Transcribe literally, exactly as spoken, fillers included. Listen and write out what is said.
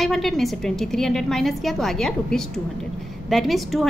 Hundred में से twenty three hundred minus किया तो आ गया rupees two hundred. That means two.